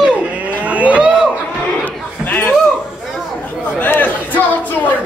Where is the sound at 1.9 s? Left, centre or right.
Left.